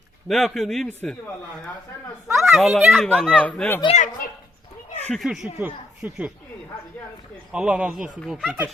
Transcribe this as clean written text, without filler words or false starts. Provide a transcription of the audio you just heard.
Ne yapıyorsun, iyi misin? İyi vallahi ya, sen nasılsın? Vallahi iyi vallahi. Ne yapıyorsun? Şükür şükür şükür. İyi, hadi gelmiş geçmiş. Allah razı olsun komşum.